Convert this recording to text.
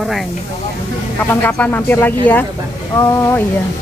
Goreng. Kapan-kapan mampir lagi ya. Oh iya.